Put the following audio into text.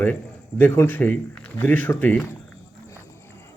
দেখুন সেই দৃশ্যটি।